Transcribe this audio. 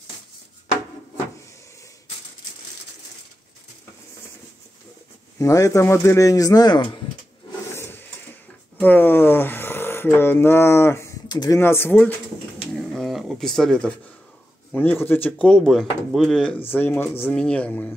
На этой модели я не знаю. На 12 вольт у пистолетов у них вот эти колбы были взаимозаменяемые.